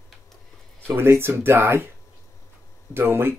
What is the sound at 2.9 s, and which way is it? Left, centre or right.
Speech, right.